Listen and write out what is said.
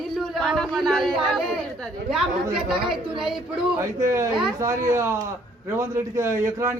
ఇల్లు ఇయ్యాలి. ఫ్యామిలీ పెద్దగా అవుతున్నాయి ఇప్పుడు. అయితే ఈసారి రేవంత్ రెడ్డికి ఎకరానికి.